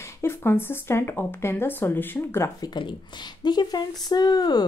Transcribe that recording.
If consistent, obtain the solution graphically. देखिए friends,